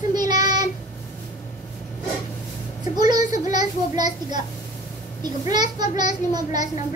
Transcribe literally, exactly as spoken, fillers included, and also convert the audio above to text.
Sembilan, sepuluh, sebelas, dua belas, tiga, tiga belas, empat belas, lima belas, enam belas.